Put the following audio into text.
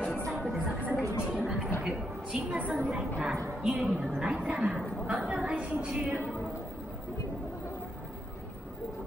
サイトで続々1位を獲得。シンガーソングライター優里のドライフラワー、好評配信中。